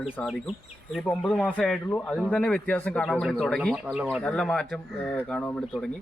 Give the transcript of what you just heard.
വേണ്ടി സാധിക്കും. ഇതിപ്പോൾ 9 മാസമേ ആയിട്ടുള്ളൂ, അതിൽ തന്നെ വ്യത്യാസം കാണാൻ വേണ്ടി തുടങ്ങി, നല്ല മാറ്റം കാണാൻ വേണ്ടി തുടങ്ങി.